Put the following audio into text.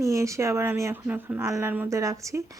নিয়ে এসে আবার আমি এখন এখন আলনার মধ্যে রাখছি।